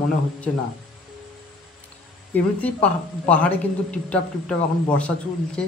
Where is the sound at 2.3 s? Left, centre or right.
Centre.